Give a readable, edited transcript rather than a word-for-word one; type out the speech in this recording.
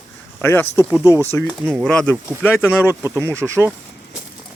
А я стопудово собі, ну, радив, купляйте, народ, тому що що?